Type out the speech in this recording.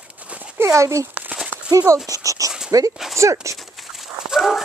Okay, Ivy. Here you go. Ready? Search.